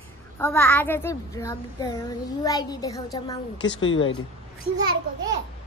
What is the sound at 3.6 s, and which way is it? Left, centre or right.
Speech, left.